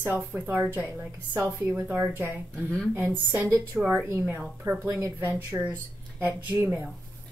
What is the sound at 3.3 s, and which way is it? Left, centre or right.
A woman's voice, right.